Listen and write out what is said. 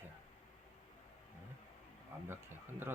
완벽해. 흔들어.